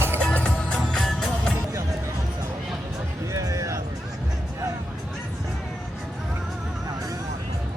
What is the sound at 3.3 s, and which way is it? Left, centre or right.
Music, right.